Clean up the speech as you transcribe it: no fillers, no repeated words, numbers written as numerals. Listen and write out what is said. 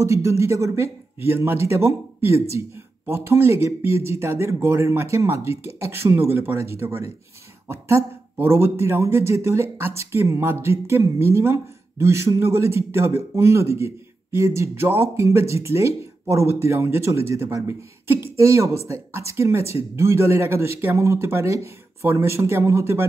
প্রতিদ্বন্দ্বিতা করবে Real Madrid এবং পিএসজি। প্রথম লেগে পিএসজি তাদের গড়ের মাঠে মাদ্রিদকে 1-0 গোলে পরাজিত করে। অর্থাৎ পরবর্তী রাউন্ডে যেতে হলে আজকে মাদ্রিদকে মিনিমাম 2-0 গোলে জিততে হবে। অন্যদিকে পিএসজি ড্র কিংবা জিতলেই পরবর্তী রাউন্ডে চলে যেতে পারবে। ঠিক এই অবস্থায় আজকের ম্যাচে দুই দলের একাদশ কেমন হতে পারে, ফরমেশন কেমন হতে পারে।